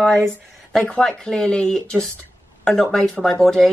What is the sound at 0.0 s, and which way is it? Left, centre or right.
A woman's voice, centre.